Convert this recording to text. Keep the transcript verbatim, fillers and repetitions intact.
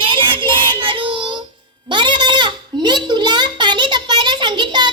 लागले मरू. बरं बरं, मी तुला पाणी तपवायला सांगितलं.